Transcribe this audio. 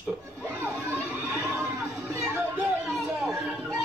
Meu Deus do céu!